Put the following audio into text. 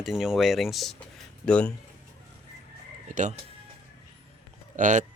Natin yung wirings doon. Ito. At